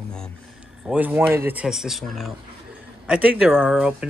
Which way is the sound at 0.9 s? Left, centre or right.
Centre.